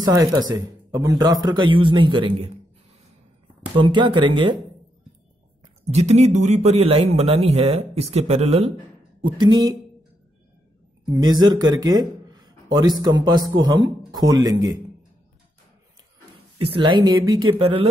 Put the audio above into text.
सहायता से। अब हम ड्राफ्टर का यूज नहीं करेंगे। तो हम क्या करेंगे, जितनी दूरी पर ये लाइन बनानी है इसके पैरेलल उतनी मेजर करके और इस कंपास को हम खोल लेंगे। इस line AB के पैरेलल।